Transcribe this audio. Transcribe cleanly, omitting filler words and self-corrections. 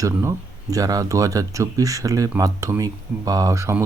জন্য যারা 2024 সালে মাধ্যমিক বা।